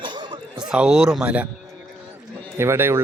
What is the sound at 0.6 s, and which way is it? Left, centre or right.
Speech, centre.